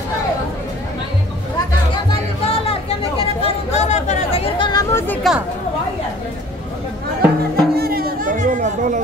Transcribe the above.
La canción vale un dólar. ¿Quién me quiere para un dólar para seguir con la música? Dólar, dólar.